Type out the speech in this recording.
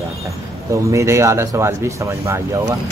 जाता है। तो उम्मीद है ये वाला सवाल भी समझ में आ गया होगा।